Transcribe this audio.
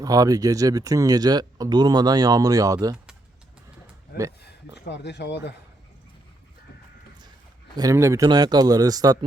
Abi gece bütün gece durmadan yağmur yağdı. Evet, üç kardeş havada. Benim de bütün ayakkabıları ıslatmış.